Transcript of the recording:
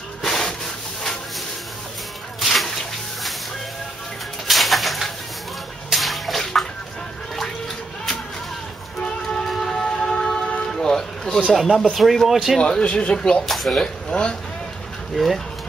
Right, what's that, number 3 whiting? Right, this is a block fillet, right? Yeah.